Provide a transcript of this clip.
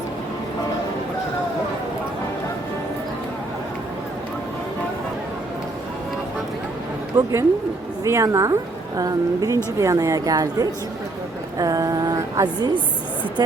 Bugün Viyana, birinci Viyana'ya geldik. Aziz.